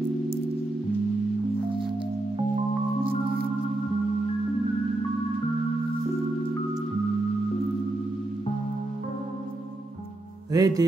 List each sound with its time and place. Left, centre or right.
10.5 s music: centre